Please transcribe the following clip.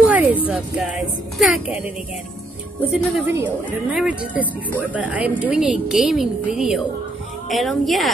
What is up, guys? Back at it again with another video, and I've never did this before, but I am doing a gaming video, and yeah,